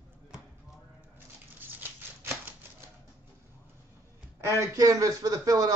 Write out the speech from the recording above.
And a canvas for the Philadelphia.